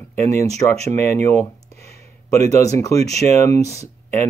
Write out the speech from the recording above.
in the instruction manual, but it does include shims and